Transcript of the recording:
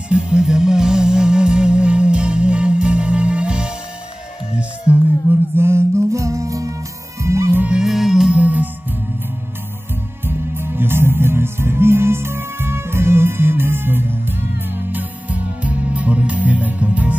Se puede amar. Me estoy portando mal, no debo andar así. Yo sé que no es feliz, pero tiene su hogar, porque la conocí.